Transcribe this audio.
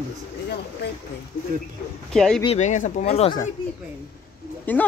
Se llama Pepe. Que ahí vive en esa Pomalosa. Ahí viven. Y no.